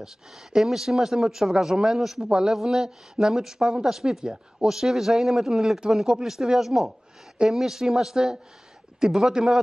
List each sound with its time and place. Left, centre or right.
0.0 s speech: centre